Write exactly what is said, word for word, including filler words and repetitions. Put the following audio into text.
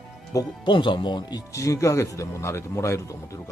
僕、ポンさんもいち、にかげつでもう慣れてもらえると思ってる。